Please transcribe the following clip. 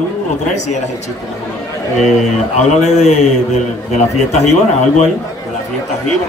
1, 3. Sí, era el chiste más o menos. Háblale de la fiesta jíbara, algo ahí. De la fiesta jíbara.